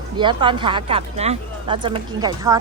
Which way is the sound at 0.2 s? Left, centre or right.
Centre.